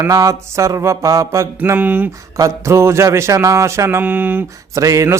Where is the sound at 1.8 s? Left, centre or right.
Right.